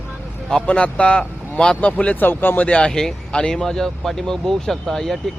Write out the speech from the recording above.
आपण आता महात्मा फुले चौकामध्ये आहे आणि माझ्या पाठीमाग बघू शकता या ठिकाणी.